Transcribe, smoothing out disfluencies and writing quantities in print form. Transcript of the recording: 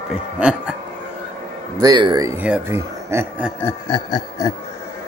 Very happy.